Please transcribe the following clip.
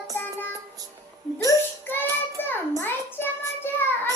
दुष्काळाचं मायच्या माझ्या.